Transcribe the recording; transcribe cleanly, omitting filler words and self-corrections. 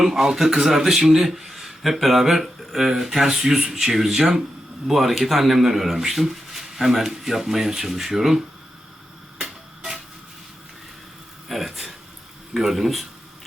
Altı kızardı. Şimdi hep beraber ters yüz çevireceğim. Bu hareketi annemden öğrenmiştim. Hemen yapmaya çalışıyorum. Evet. Gördünüz.